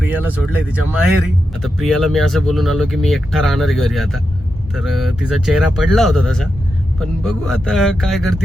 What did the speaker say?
प्रियाला सोडलंय तिच्या माहेरी. आता प्रियाला मी असं बोलून आलो की मी एकटा राहणार आहे घरी आता. तर तिचा चेहरा पडला होता तसा, पण बघू आता काय करते.